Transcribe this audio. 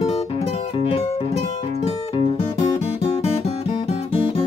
(no speech)